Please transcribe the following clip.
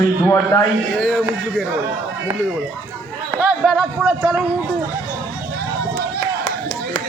Do or die. মুখ লুকিয়ে বলো, মুখ লুকিয়ে বলো। ব্যারাকপুরে চলো উঠু।